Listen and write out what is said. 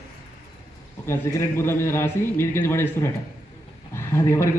ఒక సిగరెట్ బుర్ర మీద రాసి మీదికించి పడేస్తున్నారట. అది ఎవరికి?